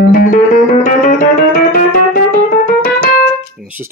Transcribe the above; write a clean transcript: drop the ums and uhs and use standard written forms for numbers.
It's just